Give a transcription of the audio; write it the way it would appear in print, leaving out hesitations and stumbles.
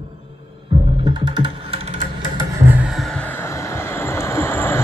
(no speech)